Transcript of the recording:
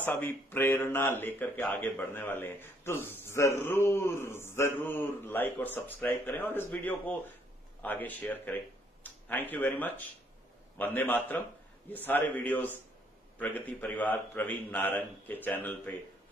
सा भी प्रेरणा लेकर के आगे बढ़ने वाले हैं। तो जरूर जरूर लाइक और सब्सक्राइब करें और इस वीडियो को आगे शेयर करें। Thank you very much. Vande Mataram. ये सारे वीडियोस प्रगति परिवार प्रवीण नारंग के चैनल पे।